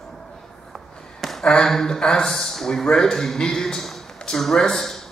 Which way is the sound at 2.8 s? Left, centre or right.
Centre.